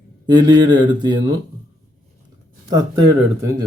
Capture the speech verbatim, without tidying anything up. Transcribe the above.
എലിയുടെ അടുത്ത് ചെന്നു, തത്തയുടെ അടുത്തും ചെന്നു.